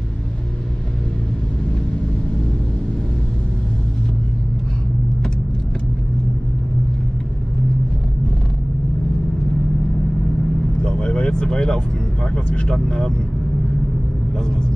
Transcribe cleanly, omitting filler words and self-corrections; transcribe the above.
So, weil wir jetzt eine Weile auf dem Parkplatz gestanden haben, lassen wir es.